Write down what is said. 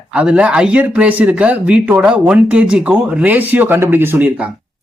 அதுல higher price இருக்க வீட்டோட 1 கேஜிக்கும் ரேஷியோ கண்டுபிடிக்க சொல்லியிருக்காங்க.